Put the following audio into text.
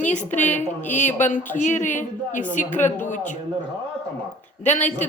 Міністри, і банкіри, і всі крадуть. Енергоатома Де знайти